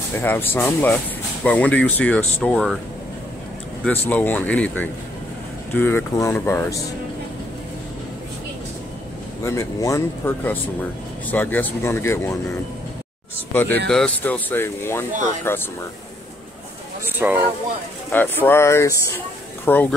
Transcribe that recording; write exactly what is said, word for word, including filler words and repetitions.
They have some left, but when do you see a store this low on anything due to the coronavirus? Limit one per customer. So I guess we're gonna get one then. But it does still say one, one. per customer. So at Fry's, Kroger.